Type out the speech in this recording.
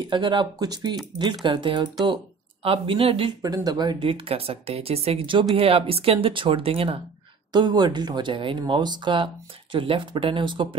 अगर आप कुछ भी डिलीट करते हो तो आप बिना डिलीट बटन दबाए डिलीट कर सकते हैं। जैसे कि जो भी है आप इसके अंदर छोड़ देंगे ना तो भी वो डिलीट हो जाएगा। यानी माउस का जो लेफ्ट बटन है उसको।